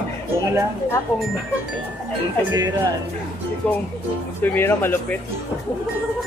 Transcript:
Kung lang. Ah, kung Kung tumira. Si Kung tumira malupit.